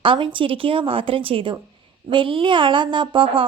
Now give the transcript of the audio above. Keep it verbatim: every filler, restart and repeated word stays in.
അവൻ ചിരിക്കുക മാത്രം ചെയ്തു. വലിയ ആളാന്നാ.